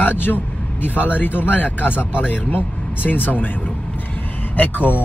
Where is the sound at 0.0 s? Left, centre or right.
Left.